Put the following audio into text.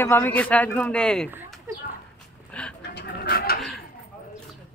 मामी के साथ घूमने।